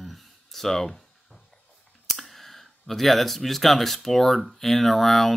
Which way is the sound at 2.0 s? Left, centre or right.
Centre.